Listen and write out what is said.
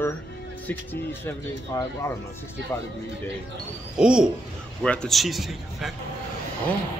60, 75, I don't know, 65 degree day. Oh, we're at the Cheesecake Factory. Oh.